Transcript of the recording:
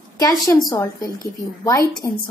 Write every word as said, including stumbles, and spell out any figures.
Calcium salt will give you white insoluble.